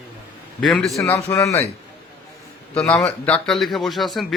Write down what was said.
বিএমডিসির নাম শোনেন নাই? তো নাম ডাক্তার লিখে বসে আছেন।